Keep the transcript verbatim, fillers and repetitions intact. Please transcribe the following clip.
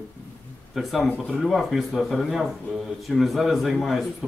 Так само патрулював, місто охороняв, е, чим і зараз займаюся.